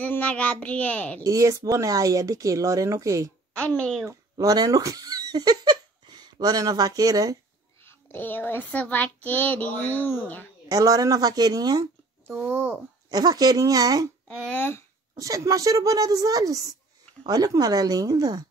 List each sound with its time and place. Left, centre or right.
0.0 s a child's voice: centre
1.2 s speech: right
3.5 s a child's voice: centre
4.1 s a sound: right
6.6 s speech: right
7.8 s a child's voice: left
10.7 s speech: right
12.4 s a child's voice: right
13.1 s speech: right
14.2 s speech: centre
15.1 s speech: right